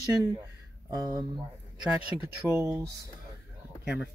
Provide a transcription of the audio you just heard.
Traction controls, camera.